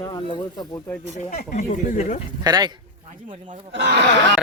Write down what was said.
लवळचा photo आहे तिथे. खरं आहे.